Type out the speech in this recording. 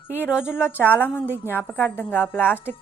ఈ రోజుల్లో చాలా మంది జ్ఞాపకార్థంగా ప్లాస్టిక్